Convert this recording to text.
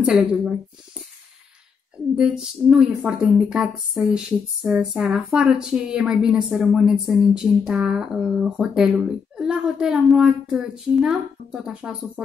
Înțelegeți voi. Deci nu e foarte indicat să ieșiți seara afară, ci e mai bine să rămâneți în incinta hotelului. La hotel am luat cina, tot așa sub